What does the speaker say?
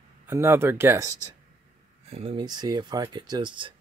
Another guest. And let me see if I could just